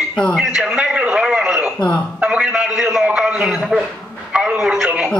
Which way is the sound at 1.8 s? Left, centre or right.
Centre.